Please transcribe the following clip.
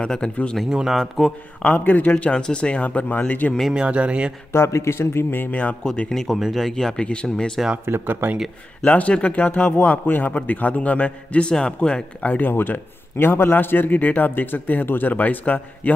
ज़्यादा कंफ्यूज नहीं होना आपको। आपके रिजल्ट चांसेस है यहाँ पर मान लीजिए मई में आ जा रहे हैं तो एप्लीकेशन भी मई में आपको देखने को मिल जाएगी। एप्लीकेशन मई से आप फिलअप कर पाएंगे। लास्ट ईयर का क्या था वो आपको यहाँ पर दिखा दूंगा मैं, जिससे आपको एक आइडिया हो जाए। यहाँ पर लास्ट ईयर की डेट आप देख सकते हैं 2022 का।